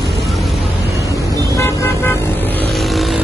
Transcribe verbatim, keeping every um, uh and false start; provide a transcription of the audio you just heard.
(no speech)